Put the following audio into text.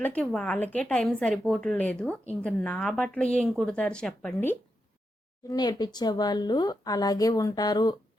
వాళ్ళకే టైం సరిపోవట్లేదు, ఇంకా నా బట్టలు ఏం కుడతారు చెప్పండి. నేర్పించే వాళ్ళు అలాగే ఉంటారు.